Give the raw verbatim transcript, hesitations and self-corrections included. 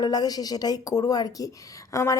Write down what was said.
লাগে সে সেটাই করো আর কি। মানে।